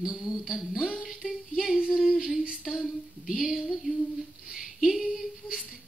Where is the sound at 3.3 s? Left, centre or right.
Centre.